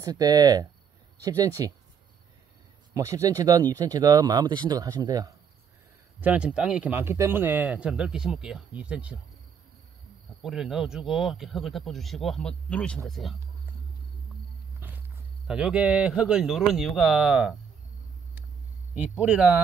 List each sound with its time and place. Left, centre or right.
0.0 s speech: centre
2.9 s speech: centre
10.4 s speech: centre
14.8 s walk: centre
15.4 s speech: centre
18.9 s speech: centre